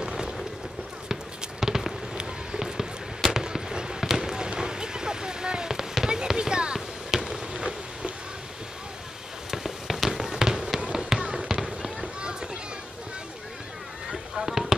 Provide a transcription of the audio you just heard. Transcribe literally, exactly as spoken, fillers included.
見たことない。初めて見た。